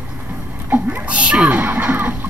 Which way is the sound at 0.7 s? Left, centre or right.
Right.